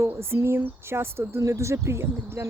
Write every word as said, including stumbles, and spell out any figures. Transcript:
Змін, часто не дуже приємних для